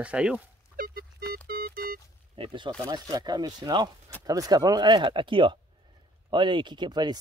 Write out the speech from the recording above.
Saiu? Aí, pessoal, tá mais pra cá meu sinal. Tava escavando, é errado. Aqui, ó. Olha aí o que que apareceu.